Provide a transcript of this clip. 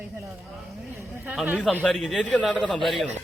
ആ, നീ സംസാരിക്കും. ചേച്ചിക്ക് എന്താണ്ടൊക്കെ സംസാരിക്കുന്നു.